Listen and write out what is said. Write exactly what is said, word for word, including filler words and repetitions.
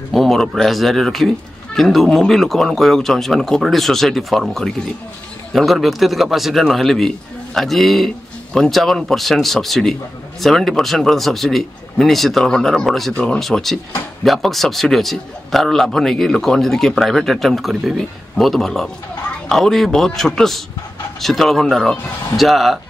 ମୁଁ ମୋର ପ୍ରୟାସ ଜାରି ରଖିବି। କିନ୍ତୁ ମୁଁ ବି ଲୋକମାନଙ୍କୁ କହିବାକୁ ଚାହୁଁଛି, ମାନେ cooperative society form କରିକିରି ଜଣଙ୍କର ବ୍ୟକ୍ତିଗତ କାପାସିଟି ନହେଲେ ବି ଆଜି ପଞ୍ଚାବନ percent subsidy, seventy percent ପର୍ଯ୍ୟନ୍ତ ସବସିଡ଼ି ମିନି ଶୀତଳ ଭଣ୍ଡାର, ବଡ଼ ଶୀତଳ ଭଣ୍ଡାର ସବୁ ଅଛି, ବ୍ୟାପକ ସବସିଡ଼ି ଅଛି। ତା'ର ଲାଭ ନେଇକି ଲୋକମାନେ ଯଦି କିଏ ପ୍ରାଇଭେଟ୍ ଆଟେମ୍ପ୍ଟ କରିବେ ବି ବହୁତ ଭଲ ହେବ। ଆହୁରି ବହୁତ ଛୋଟ ଶୀତଳ ଭଣ୍ଡାର ଯାହା।